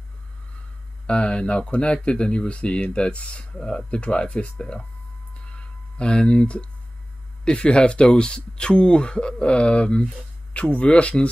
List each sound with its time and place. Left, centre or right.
1.0 s speech: centre
5.3 s a sound: left
7.4 s speech: centre